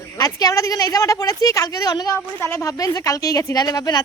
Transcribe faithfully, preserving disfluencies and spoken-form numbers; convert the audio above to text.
আজকে আমরা দুজন এই জামাটা পরেছি, কালকে যদি অন্য জামা পরি তাহলে ভাববেন যে কালকেই গেছি, নাহলে ভাববেন।